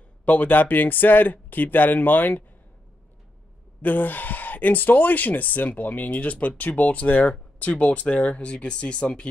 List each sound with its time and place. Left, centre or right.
0.2 s speech: left
3.8 s speech: left